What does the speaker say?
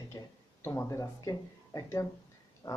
থেকে তোমাদের আজকে একটা।